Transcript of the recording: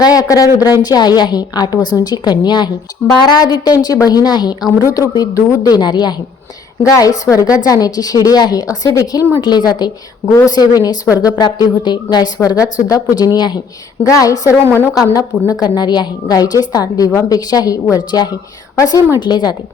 गाय 11 रुद्रांची आई आहे, 8 वसूंची कन्या आहे, 12 आदित्यांची बहीण आहे, अमृतरूपी दूध देणारी आहे. गाय स्वर्गात जाण्याची शिडी आहे असे देखील म्हटले जाते. गोसेवेने स्वर्गप्राप्ती होते. गाय स्वर्गात सुद्धा पूजनीय आहे. गाय सर्व मनोकामना पूर्ण करणारी आहे. गायीचे स्थान देवांपेक्षाही वरचे आहे असे म्हटले जाते.